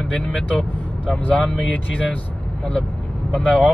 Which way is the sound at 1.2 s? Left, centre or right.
Left.